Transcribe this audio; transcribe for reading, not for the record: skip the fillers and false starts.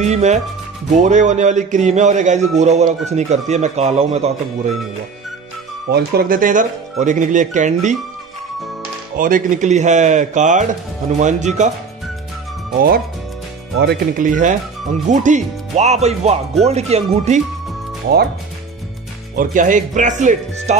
Cream है, गोरे होने वाली क्रीम है। और ये गाइस गोरा वोरा कुछ नहीं करती है, मैं काला हूं, मैं तो आज तक गोरा ही नहीं हुआ। और इसको रख देते हैं इधर। और एक निकली है कैंडी, और एक निकली है कार्ड हनुमान जी का, और एक निकली है अंगूठी। वाह भाई वाह, गोल्ड की अंगूठी। और क्या है, एक ब्रेसलेट।